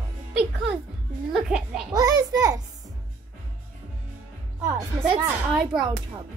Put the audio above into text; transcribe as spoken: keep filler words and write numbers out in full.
Because look at that. What is this? Oh, it's mascara. That's eyebrow chub.